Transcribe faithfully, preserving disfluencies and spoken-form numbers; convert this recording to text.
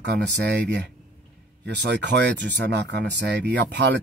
Gonna save you. Your psychiatrists are not gonna save you. Your politicians.